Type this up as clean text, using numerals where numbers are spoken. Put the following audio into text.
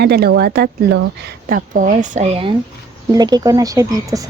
Dalawa, tatlo. Tapos, ayan. Nilagay ko na siya dito sa